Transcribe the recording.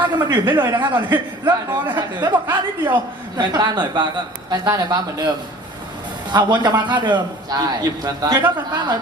ขึ้นมาดื่มได้เลยนะฮะตอนนี้เริ่มพอแล้วแล้วบอกท่านิดเดียว แฟนต้าหน่อยปลาก็ แฟนต้าหน่อยป้าเหมือนเดิม อ่ะวนกลับมาท่าเดิม ใช่ หยิบแฟนต้า คือถ้าแฟนต้าหน่อย